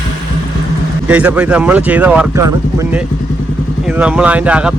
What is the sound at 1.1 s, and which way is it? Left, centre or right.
Speech, centre.